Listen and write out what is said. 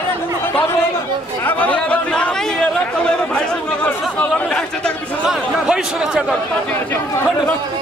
तपाईँ मेरो नाम लिएर तपाईँहरू भाइरल हुने कोसिस नगर्नुहोस्। खोइ सुरक्षा।